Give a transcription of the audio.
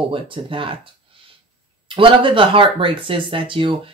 Forward to that. One of the heartbreaks is that you